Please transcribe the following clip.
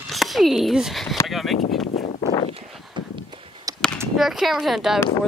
Jeez. I gotta make it. Your camera's gonna die before.